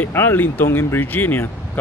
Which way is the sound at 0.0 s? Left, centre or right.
Left.